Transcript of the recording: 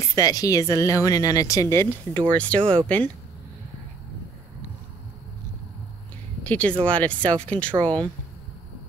That he is alone and unattended. The door is still open. Teaches a lot of self-control.